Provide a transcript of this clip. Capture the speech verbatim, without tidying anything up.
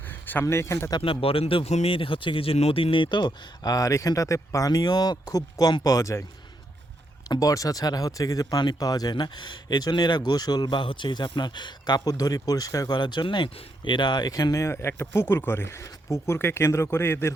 সামনে এখানটাতে আপনার বরেন্দ্রভূমির হচ্ছে কি যে নদী নেই তো, আর এখানটাতে পানিও খুব কম পাওয়া যায়, বর্ষা ছাড়া হচ্ছে কি যে পানি পাওয়া যায় না। এই জন্য এরা গোসল বা হচ্ছে কি যে আপনার কাপড় ধরি পরিষ্কার করার জন্যে এরা এখানে একটা পুকুর করে, পুকুরকে কেন্দ্র করে এদের।